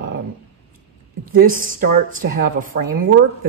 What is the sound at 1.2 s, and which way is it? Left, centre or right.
A woman's voice, centre.